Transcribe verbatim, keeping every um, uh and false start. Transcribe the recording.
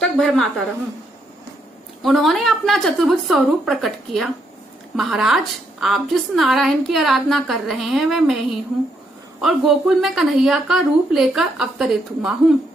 तक भरमाता रहूं। उन्होंने अपना चतुर्भुज स्वरूप प्रकट किया। महाराज, आप जिस नारायण की आराधना कर रहे हैं वह मैं ही हूँ और गोकुल में कन्हैया का रूप लेकर अवतरित हुआ हूँ।